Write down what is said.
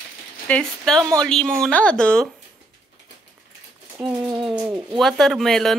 Testăm o limonadă cu watermelon.